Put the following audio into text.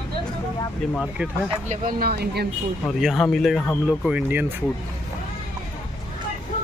ये मार्केट है। Available now Indian food. और यहाँ मिलेगा हम लोग को इंडियन फूड।